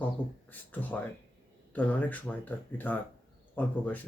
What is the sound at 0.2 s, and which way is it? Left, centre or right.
Speech, centre.